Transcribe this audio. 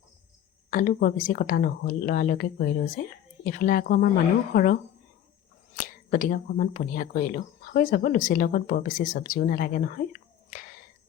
আলু বৰ বেছি কটা নহ'ল, লৰালৰিকৈ কৰিলোঁ যে। এইফালে আকৌ আমাৰ মানুহ সৰহ, গতিকে অকণমান পনীয়া কৰিলোঁ। হৈ যাব, লুচিৰ লগত বৰ বেছি চব্জিও নালাগে নহয়।